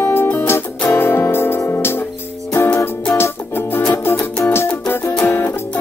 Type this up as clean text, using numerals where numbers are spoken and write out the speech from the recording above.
(no speech)